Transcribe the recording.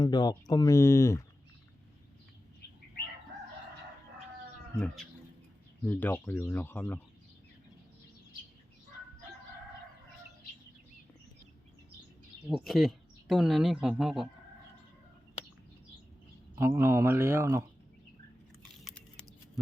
ดอกก็มี นี่ มีดอกอยู่เนาะครับเนาะ โอเค ต้นอันนี้ของเฮาก็ออกหน่อมาแล้วเนาะ